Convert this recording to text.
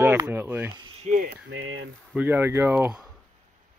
Definitely. Shit, man. We gotta go.